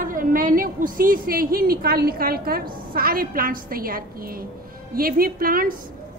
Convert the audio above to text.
मैंने उसी से ही निकाल निकाल कर सारे प्लांट्स तैयार किए हैं। ये भी प्लांट्स।